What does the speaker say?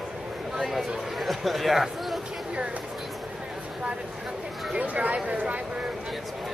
Yeah. There's a little kid here. Got a picture driver.